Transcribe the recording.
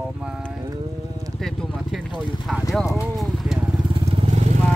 Mas tej tug mas thiaj nrog yus tham thiab. Kuv mas.